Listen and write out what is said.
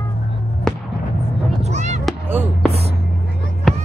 Boots.